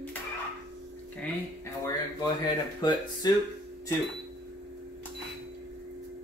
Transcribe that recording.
Okay, and we're gonna go ahead and put soup too.